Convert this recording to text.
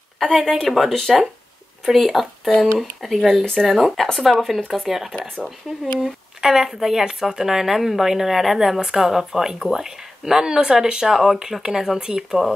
Jeg tenkte egentlig bare å dusje, fordi at jeg fikk veldig lyst til det nå. Ja, så får jeg bare finne ut hva jeg skal gjøre etter det, så. Jeg vet at jeg er helt svart under øynene, men bare ignorer det. Det er maskara fra i går. Men nå så jeg dusja, og klokken er sånn 10 på.